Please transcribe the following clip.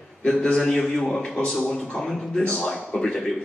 Does any of you also want to comment on this? No, I completely agree with